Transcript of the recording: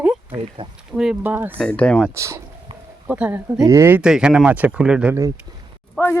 এইটা। ওরে বাস। এইটাই মাছ। কোথায় কোথায়? এই তো এখানে মাছে ফুলে ঢলে। ওই।